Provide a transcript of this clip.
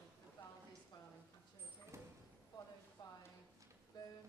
Vivaldi's Violin Concerto, followed by Bone.